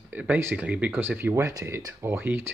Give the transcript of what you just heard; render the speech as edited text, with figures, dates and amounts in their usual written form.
Basically because if you wet it or heat